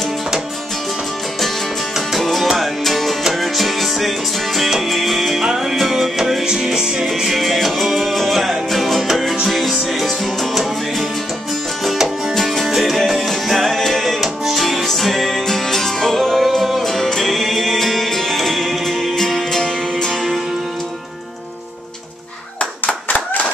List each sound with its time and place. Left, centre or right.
2.0 s music: centre
7.2 s music: centre
11.8 s music: centre
16.3 s music: centre
16.8 s music: centre
23.0 s a sound: left